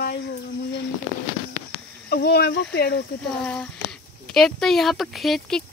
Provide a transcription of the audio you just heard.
होगा, मुझे नहीं पता। वो है वो पेड़ों की तरह। एक तो यहाँ पे खेत के।